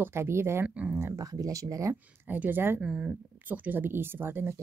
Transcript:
Çox təbii və baxın birləşimlərə gözəl, çox gözəl bir iyisi vardır.